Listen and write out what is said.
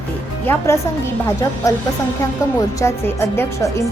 या प्रसंगी भाजप अल्पसंख्याक मोर्चाचे अध्यक्ष.